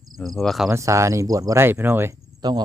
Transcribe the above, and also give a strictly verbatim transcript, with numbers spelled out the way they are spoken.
เออเพราะว่าเข้าพรรษานี่บวชบ่ได้พี่น้องเอ้ยต้องออก